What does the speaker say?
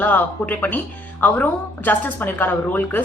Portray பண்ணி அவரும் justice பண்ணிருக்காரு அவர் ரோலுக்கு.